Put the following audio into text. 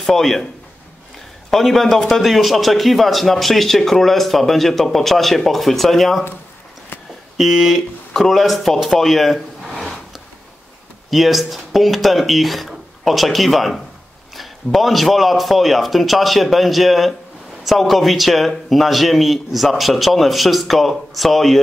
Twoje. Oni będą wtedy już oczekiwać na przyjście Królestwa. Będzie to po czasie pochwycenia i Królestwo Twoje jest punktem ich oczekiwań. Bądź wola Twoja. W tym czasie będzie całkowicie na ziemi zaprzeczone wszystko, co jest.